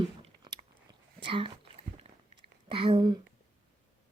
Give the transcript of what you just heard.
자, 다음.